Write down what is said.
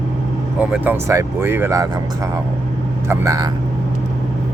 โอ้ไม่ต้องใส่ปุ๋ยเวลาทำข้าวทำนา